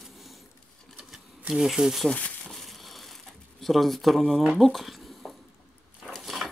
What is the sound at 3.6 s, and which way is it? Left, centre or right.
Speech, centre.